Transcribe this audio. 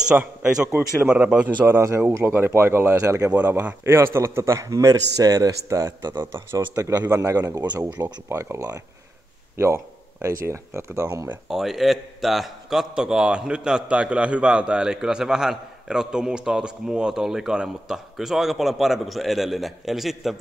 Ei se ole kuin yksi silmänräpäys, niin saadaan se uusi lokari paikalla ja sen jälkeen voidaan vähän ihastella tätä Mercedestä, että se on sitten kyllä hyvän näköinen, kun on se uusi loksu paikallaan. Ja joo, ei siinä, jatketaan hommia. Ai että, kattokaa, nyt näyttää kyllä hyvältä, eli kyllä se vähän erottuu muusta autosta, kun muu auto on likainen, mutta kyllä se on aika paljon parempi kuin se edellinen. Eli sitten.